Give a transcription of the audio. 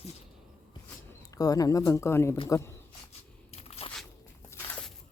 ก่อนนั้นมาเบิ่งก่อนนี่เบิ่งก่อน